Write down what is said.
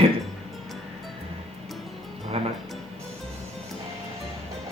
Makan.